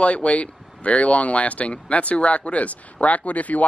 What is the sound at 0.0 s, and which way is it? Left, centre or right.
Speech, left.